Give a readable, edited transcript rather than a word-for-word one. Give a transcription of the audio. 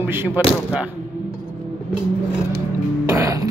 Um bichinho pra trocar.